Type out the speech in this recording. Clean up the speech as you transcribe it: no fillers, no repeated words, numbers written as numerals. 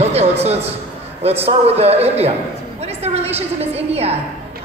Okay, let's start with India. What is the relation to Miss India?